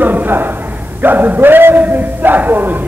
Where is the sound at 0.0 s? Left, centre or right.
Right.